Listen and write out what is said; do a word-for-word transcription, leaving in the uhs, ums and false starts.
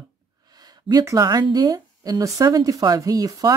بيطلع عندي انه خمسة وسبعين هي خمسة.